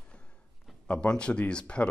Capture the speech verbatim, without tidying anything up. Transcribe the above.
A bunch of these petals.